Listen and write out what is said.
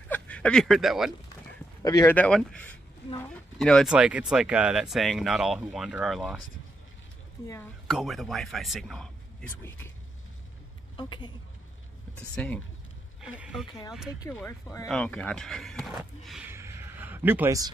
Have you heard that one? Have you heard that one? No. You know, it's like that saying, not all who wander are lost. Yeah. Go where the Wi-Fi signal is weak. Okay. It's a saying. Okay, I'll take your word for it. Oh, God. New place.